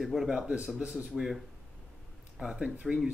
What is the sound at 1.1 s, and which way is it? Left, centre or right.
Speech, centre.